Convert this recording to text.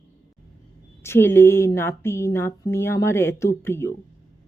ছেলে, নাতি, নাতনি আমার এত প্রিয়।